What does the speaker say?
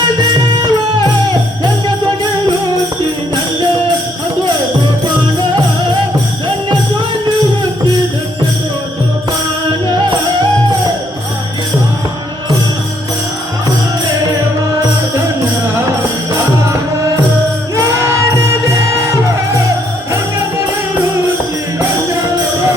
देव धन्य तो निवृत्ती धन्य तो सोपान, धन्य तो निवृत्ती धन्य तो सोपान. देव धन्य ज्ञानदेव धन्य तो निवृत्ती धन्य.